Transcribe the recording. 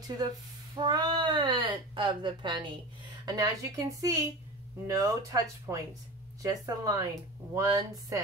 To the front of the penny. And as you can see, no touch points, just a line, 1 cent.